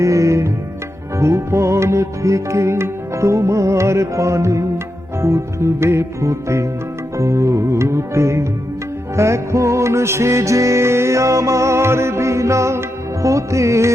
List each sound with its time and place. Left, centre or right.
0.0 s music: right